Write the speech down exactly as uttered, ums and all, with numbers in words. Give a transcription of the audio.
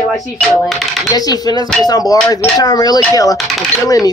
Like she feeling. Yeah, she finna spit some bars, bitch. I'm really killing. I'm killing these.